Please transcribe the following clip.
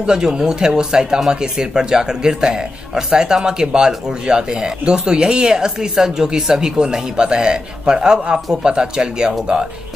का जो मुंह है वो साइतामा के सिर पर जाकर गिरता है और साइतामा के बाल उड़ जाते हैं। दोस्तों यही है असली सच जो कि सभी को नहीं पता है, पर अब आपको पता चल गया होगा।